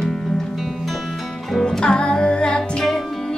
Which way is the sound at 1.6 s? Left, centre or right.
Centre.